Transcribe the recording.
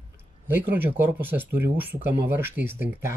Laikrodžio korpusas turi užsukamą varžtais dangtelį.